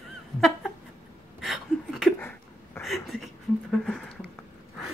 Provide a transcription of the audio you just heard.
Oh my god.